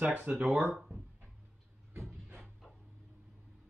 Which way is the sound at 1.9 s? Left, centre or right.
Right.